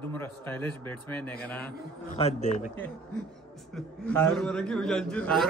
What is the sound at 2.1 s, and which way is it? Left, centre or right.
Speech, centre.